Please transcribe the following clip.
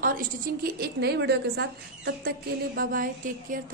और स्टिचिंग की एक नई वीडियो के साथ। तब तक के लिए bye bye, take care.